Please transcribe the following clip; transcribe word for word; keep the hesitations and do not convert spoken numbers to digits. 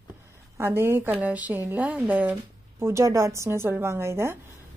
அதே கலர் ஷேடில் இந்த பூஜா டாட்ஸ்னு சொல்லுவாங்க இதை.